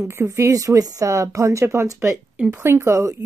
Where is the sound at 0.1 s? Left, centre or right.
Right.